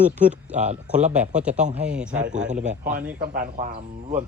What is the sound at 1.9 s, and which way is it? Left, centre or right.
Speech, centre.